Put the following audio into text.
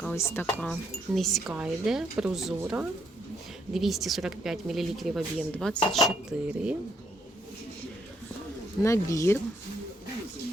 Ось така низька йде, прозора, 245 мл, об'єм 24. Набір.